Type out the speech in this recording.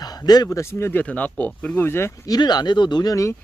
내일보다 10년 뒤가 더 낫고, 그리고 이제 일을 안 해도 노년이